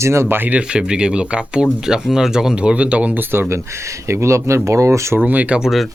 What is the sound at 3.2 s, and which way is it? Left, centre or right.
Speech, right.